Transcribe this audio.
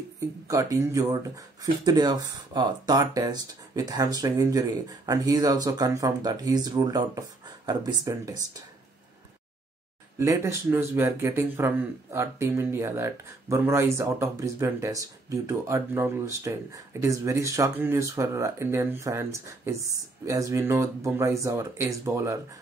He got injured fifth day of third test with hamstring injury, and he is also confirmed that he is ruled out of our Brisbane test. Latest news we are getting from Team India that Bumrah is out of Brisbane test due to abdominal strain. It is very shocking news for Indian fans. As we know, Bumrah is our ace bowler.